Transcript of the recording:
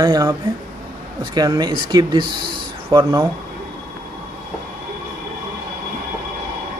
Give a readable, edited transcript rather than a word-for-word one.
है यहाँ पे। उसके बाद में skip this for now.